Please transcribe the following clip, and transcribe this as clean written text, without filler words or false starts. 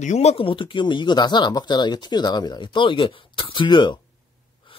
6만큼 보트 끼우면 이거 나사는 안 박잖아. 이거 튕겨 나갑니다. 이게 탁 들려요.